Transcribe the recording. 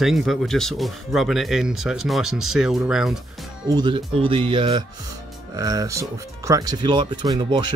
But we're just sort of rubbing it in so it's nice and sealed around all the sort of cracks, if you like, between the washers.